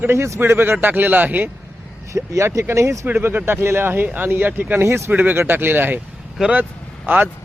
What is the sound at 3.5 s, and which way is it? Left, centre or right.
Speech, right.